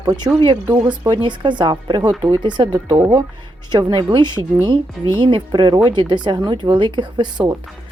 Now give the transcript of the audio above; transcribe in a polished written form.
Почув, як Дух Господній сказав: приготуйтеся до того, що в найближчі дні війни в природі досягнуть великих висот.